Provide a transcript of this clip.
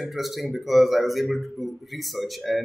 Interesting because I was able to do research and